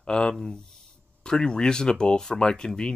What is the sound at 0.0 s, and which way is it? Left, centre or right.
Speech, centre.